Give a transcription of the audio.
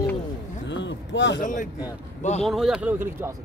মনে হয় আসলে ওইখানে কিছু আছে।